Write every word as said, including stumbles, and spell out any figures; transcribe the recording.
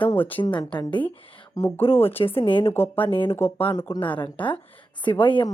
వచ్చిందంటండి. ముగ్గురు వచ్చేసి నేను గొప్ప, నేను గొప్ప అనుకున్నారంట. శివయ్య.